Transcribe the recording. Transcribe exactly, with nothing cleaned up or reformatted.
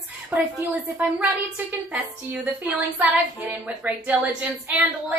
But I feel as if I'm ready to confess to you the feelings that I've hidden with great diligence and